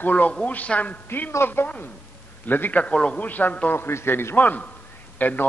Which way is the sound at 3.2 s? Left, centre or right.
Left.